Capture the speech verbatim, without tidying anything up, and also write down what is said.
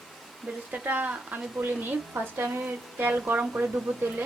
বেরেস্তাটা আমি বলিনি, ফার্স্টে আমি তেল গরম করে ডুবো তেলে।